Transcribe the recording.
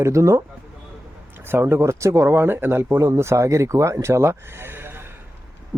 കരുതുന്നു. സൗണ്ട് കുറച്ച് കുറവാണ്, എന്നാൽ പോലും ഒന്ന് സഹകരിക്കുക ഇൻഷാല്ലാ.